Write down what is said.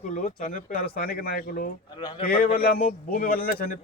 చనిపోయారు. స్థానిక నాయకులు కేవలము భూమి వల్లనే చనిపోయారు.